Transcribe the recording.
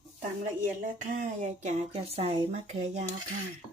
ตำละเอียดแล้วค่ะยายจ๋าจะใส่มะเขือยาวค่ะ